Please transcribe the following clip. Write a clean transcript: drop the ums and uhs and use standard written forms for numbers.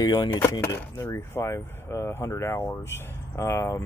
You only need to change it every 500 hours.